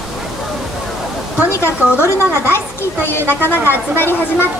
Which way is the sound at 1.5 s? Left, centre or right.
Left.